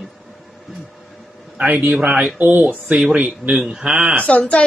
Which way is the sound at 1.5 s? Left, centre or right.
Right.